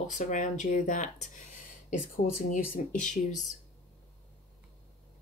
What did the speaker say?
Around you that is causing you some issues.